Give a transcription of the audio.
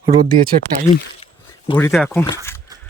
রোদ দিয়েছে। টাইম ঘড়িতে এখন।